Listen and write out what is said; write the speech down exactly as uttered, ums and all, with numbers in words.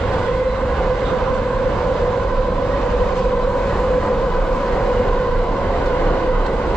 (no speech)